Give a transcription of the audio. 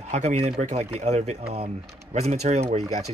How come you didn't break it like the other resin material where you can actually